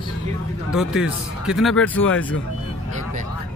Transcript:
2.30। कितने पेट हुआ है इसका? एक पेट।